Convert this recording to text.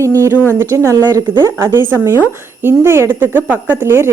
நீரும் வந்துட்டு நல்லா இருக்குது. அதே சமயம் இந்த இடத்துக்கு பக்கத்துலேயே